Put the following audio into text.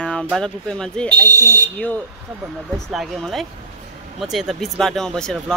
बालाकुप्पेमा चाहिँ I think यो सबभन्दा best लाग्यो मलाई। म चाहिँ यता बिच बाटोमा बसेर भ्लग।